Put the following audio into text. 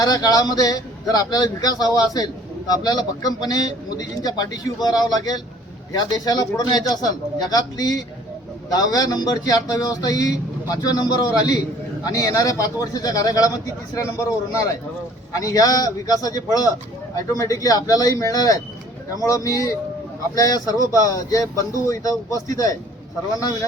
येणाऱ्या काळामध्ये जर आपल्याला विकास हवा असेल तर आपल्याला भक्कमपणे मोदीजींच्या पाठीशी उभं राहावं लागेल. या देशाला पुढे न्यायचं असेल, जगातली 10व्या नंबरची अर्थव्यवस्था ही 5व्या नंबरवर आली आणि येणाऱ्या 5 वर्षाच्या कार्यकाळामध्ये ती तिसऱ्या नंबरवर होणार आहे आणि ह्या विकासाचे फळं ॲटोमॅटिकली आपल्यालाही मिळणार आहेत. त्यामुळं मी आपल्या या सर्व जे बंधू इथं उपस्थित आहे सर्वांना विनंती.